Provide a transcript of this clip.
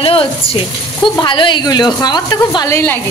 ভালো হচ্ছে, খুব ভালো এইগুলো, আমার তো খুব ভালোই লাগে।